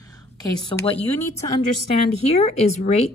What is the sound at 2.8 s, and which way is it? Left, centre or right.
Speech, left.